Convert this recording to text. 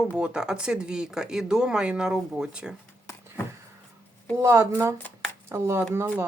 Робота, а це двійка. І дома, і на роботі. Ладно.